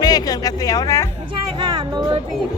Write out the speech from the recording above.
ไม่ใช่เขื่อนกระเสียวนะ ไม่ใช่ค่ะ เลยไปอีก